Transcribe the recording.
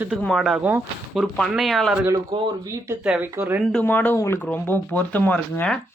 மாடாகும். ஒரு பண்ணையாளர்களுக்கோ ஒரு வீட்டு தேவைக்கோ ரெண்டு மாடும் உங்களுக்கு ரொம்பவும் பொருத்தமாக இருக்குங்க.